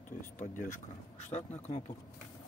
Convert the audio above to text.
То есть поддержка штатных кнопок.